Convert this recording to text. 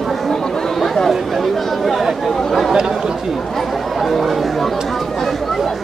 করছি।